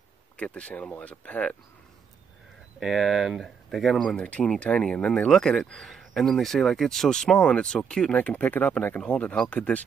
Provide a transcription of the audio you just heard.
Get this animal as a pet. And they get them when they're teeny tiny, and then they look at it, and then they say, like, it's so small and it's so cute, and I can pick it up and I can hold it. How could this